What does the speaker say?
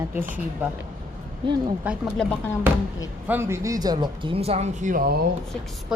Toshiba. Yan oh, kahit maglaba ka ng blanket. 分別呢隻6.3 kilo。 6.